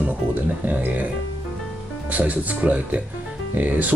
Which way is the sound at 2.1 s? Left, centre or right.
Right.